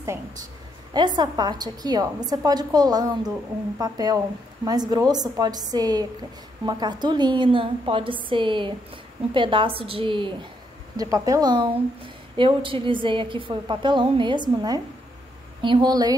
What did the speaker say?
Essa parte aqui, ó, você pode ir colando um papel mais grosso, pode ser uma cartolina, pode ser um pedaço de papelão. Eu utilizei aqui foi o papelão mesmo, né? Enrolei.